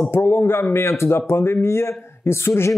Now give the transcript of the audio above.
Prolongamento da pandemia e surgimento.